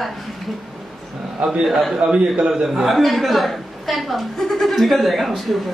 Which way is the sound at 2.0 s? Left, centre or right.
Right.